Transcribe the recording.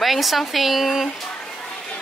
Buying something.